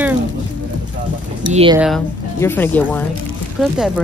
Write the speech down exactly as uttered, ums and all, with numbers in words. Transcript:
Yeah, you're finna get one. Put up that.